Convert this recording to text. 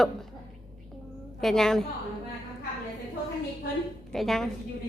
เฮ็ดหยังนี่ เฮ็ดหยัง